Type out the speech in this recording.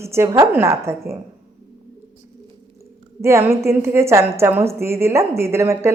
ভিজে ভাব না থাকে। দিয়ে আমি 3 থেকে 4 চামচ দিয়ে দিলাম। দিয়ে দিলাম একটা।